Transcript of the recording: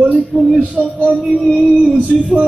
ولكل سقم شفاء.